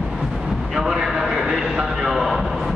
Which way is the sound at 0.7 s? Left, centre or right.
Centre.